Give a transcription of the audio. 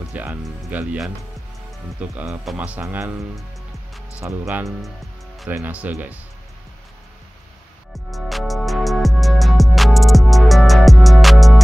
Pekerjaan galian untuk pemasangan saluran drainase guys.